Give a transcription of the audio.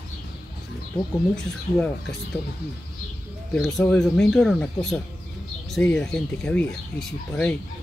Poco, mucho se jugaba casi todos los días. Pero los sábados y domingos era una cosa seria la gente que había. Y si por ahí.